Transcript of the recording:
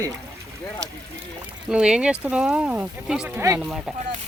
నువ్వేం చేస్తున్నావో తీస్తున్నావు అనమాట.